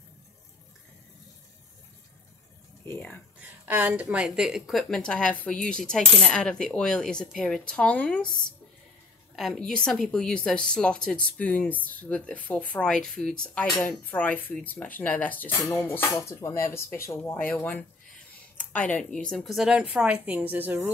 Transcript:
Yeah. And the equipment I have for usually taking it out of the oil is a pair of tongs. Some people use those slotted spoons for fried foods. I don't fry foods much. No, that's just a normal slotted one. They have a special wire one. I don't use them because I don't fry things as a rule.